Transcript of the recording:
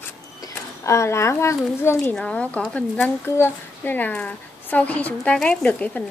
Lá hoa hướng dương thì nó có phần răng cưa, nên là sau khi chúng ta ghép được cái phần